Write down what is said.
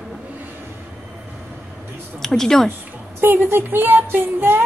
What you doing? Baby, lick me up and down.